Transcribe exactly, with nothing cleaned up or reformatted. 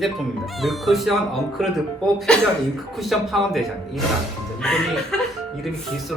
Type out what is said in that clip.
제품입니다. 르쿠션 엉크르 드뽀 퓨전 잉크 쿠션 파운데이션. 이름 안 길죠? 이름이 이름이 길수록.